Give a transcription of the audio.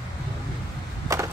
(no speech)